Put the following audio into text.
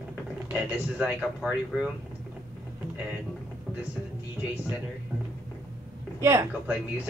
And this is like a party room, and this is the DJ center. Yeah. You can play music.